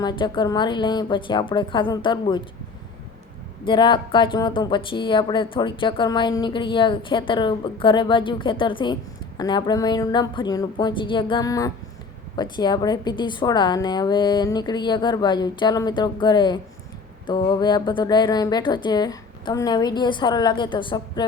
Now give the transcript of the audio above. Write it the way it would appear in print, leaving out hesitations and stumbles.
ચક્કર મારી લઈ. પછી આપણે ખાધું તરબૂચ, જરાક કાચું હતું. પછી આપણે થોડીક ચક્કર મારીને નીકળી ગયા ખેતર ઘરે બાજુ ખેતરથી, અને આપણે મહિનું ડમ્ફર્યું પહોંચી ગયા ગામમાં. પછી આપણે પીધી સોડા અને હવે નીકળી ગયા ઘર બાજુ. ચાલો મિત્રો ઘરે. તો હવે આ બધો ડાયરો અહીં બેઠો છે. તમને વિડીયો સારો લાગે તો સબસ્ક્રાઈબ.